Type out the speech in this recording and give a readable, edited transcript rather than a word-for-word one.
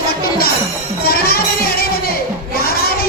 மட்டும்தான். சரணாகதி அடைவது யாராக.